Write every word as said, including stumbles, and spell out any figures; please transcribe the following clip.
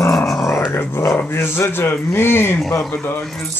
Rocket Pup, you're such a mean puppy dog. You're